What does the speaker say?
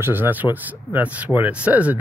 And that's what it says it